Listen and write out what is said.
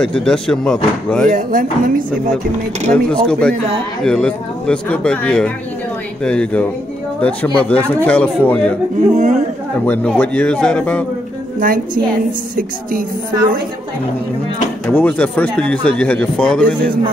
That's your mother, right? Yeah, let me see if I can make, let me open it up. Yeah, let's go back. Yeah. How are you doing? There you go. That's your mother. That's in California. Mm-hmm. And what year is that about? 1963. Mm-hmm. And what was that first picture you said you had your father in there?